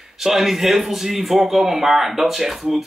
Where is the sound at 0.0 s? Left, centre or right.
Centre.